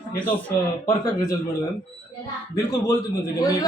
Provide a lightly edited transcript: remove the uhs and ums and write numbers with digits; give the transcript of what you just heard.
એ તો perfect result મળ્યું એમ. બિલકુલ બોલતી જ નથી કે.